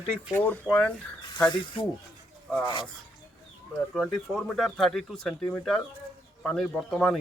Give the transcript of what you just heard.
24.32, 24 meter 32 centimeter পানীৰ বৰ্তমান।